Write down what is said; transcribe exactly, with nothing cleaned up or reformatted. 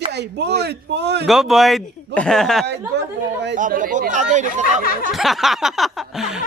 Ay, Boyd, Boyd. Go Boyd. Go Boyd, go Boyd. Ah, kabot agoy di ka.